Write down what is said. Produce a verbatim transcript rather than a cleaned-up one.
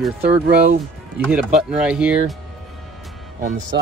Your third row, you hit a button right here on the side.